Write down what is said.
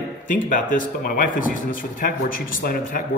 Think about this, but my wife was using this for the tack board. She just slid on the tack board.